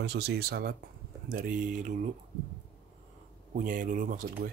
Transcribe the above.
Sushi salad dari Lulu, punya Lulu maksud gue.